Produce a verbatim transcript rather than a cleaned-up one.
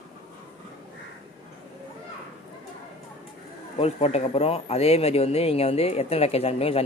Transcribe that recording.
Holes போட்டதுக்கப்புறம் அதே மாதிரி வந்து நீங்கள் வந்து எத்தனை ரெக்கை ஜாயின் பண்ணி ஜாயின்.